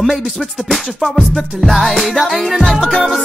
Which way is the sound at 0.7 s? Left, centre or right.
Centre.